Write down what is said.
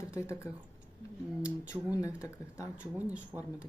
В тих таких чугунних таких, так, чугунні ж форми.